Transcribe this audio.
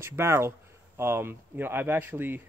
Barrel, you know, I've actually